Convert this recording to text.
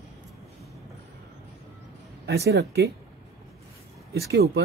ऐसे रख के इसके ऊपर।